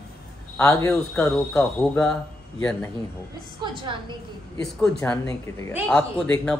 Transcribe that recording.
आगे उसका रोका होगा या नहीं होगा, इसको जानने के लिए आपको देखना।